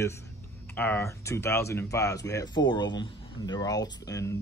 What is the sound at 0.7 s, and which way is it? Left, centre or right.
Speech, centre.